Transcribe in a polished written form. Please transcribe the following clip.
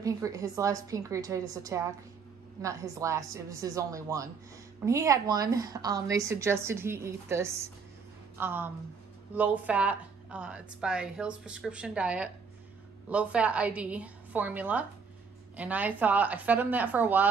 His last pancreatitis attack, not his last, it was his only one. When he had one, they suggested he eat this low fat, it's by Hill's Prescription Diet, low fat ID formula. And I thought, I fed him that for a while.